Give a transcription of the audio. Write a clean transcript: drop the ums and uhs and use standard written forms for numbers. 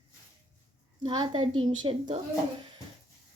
ভাত আর ডিম সেদ্ধ।